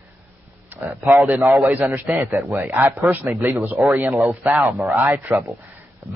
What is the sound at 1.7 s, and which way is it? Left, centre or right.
A man's voice, right.